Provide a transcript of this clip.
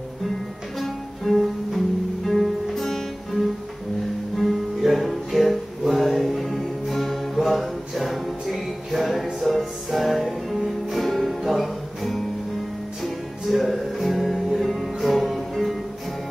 ยังเก็บไว้ ความจำที่เคยสดใส เมื่อตอน ที่เธอ ยังคงอยู่